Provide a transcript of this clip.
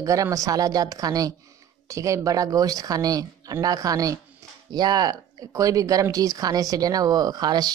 गरम मसाला जात खाने, ठीक है, बड़ा गोश्त खाने, अंडा खाने या कोई भी गर्म चीज़ खाने से जो है ना वो ख़ारिश।